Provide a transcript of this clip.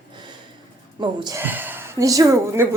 Мабуть, нічого не буду.